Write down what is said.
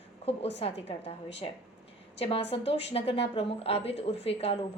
ખૂબ ઉત્સાહથી કરતા હોય છે. જેમાં સંતોષનગરના પ્રમુખ આબિદ ઉર્ફે કાલુ.